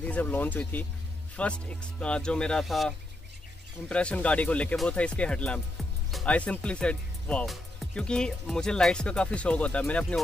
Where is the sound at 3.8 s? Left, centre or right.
Centre.